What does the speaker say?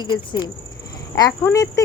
গেছে। এখন এর।